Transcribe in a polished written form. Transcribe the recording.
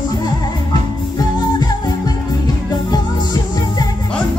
无了的过去，我无想欲知。